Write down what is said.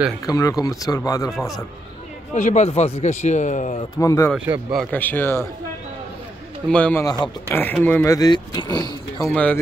نكمل لكم التصوير بعد الفاصل، ماشي بعد الفاصل، كاش تمنظيره شابه كاش. المهم أنا هبط. المهم هذه حومه هذه.